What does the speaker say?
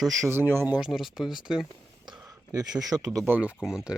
Що ще за нього можна розповісти? Якщо що, то добавлю в коментарях.